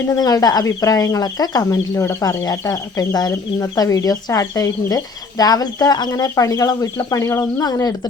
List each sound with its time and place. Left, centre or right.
0.1 s speech: left
0.6 s speech: left
1.7 s speech: left
6.1 s speech: left
7.2 s speech: left
7.6 s speech: left